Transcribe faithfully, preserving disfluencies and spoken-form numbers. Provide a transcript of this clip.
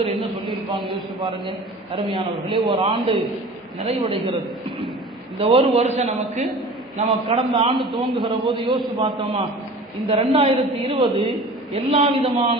என்ன சொல்லியிருப்பாங்க யோசிச்சு பாருங்க. அருமையானவர்களே, ஒரு ஆண்டு நிறைவடைகிறது. இந்த ஒரு வருஷம் நமக்கு நம்ம கடந்த ஆண்டு துவங்குகிற போது யோசிச்சு பார்த்தோமா, இந்த ரெண்டாயிரத்தி இருபது எல்லா விதமான